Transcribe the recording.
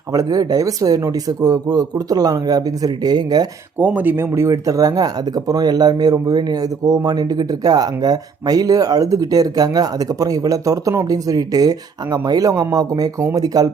அவளுக்கு டைவர்ஸ் நோட்டீஸை கொடுத்துடலாங்க அப்படின்னு சொல்லிட்டு இங்கே கோமதியுமே முடிவு எடுத்துடுறாங்க. அதுக்கப்புறம் எல்லாருமே ரொம்பவே இது கோவமாக நின்றுக்கிட்டு இருக்கா. அங்கே மயில் அழுதுகிட்டே இருக்காங்க. அதுக்கப்புறம் இவளை துரத்தணும் அப்படின்னு சொல்லிட்டு அங்கே மயில் அவங்க அம்மாவுக்குமே கோமதி கால்.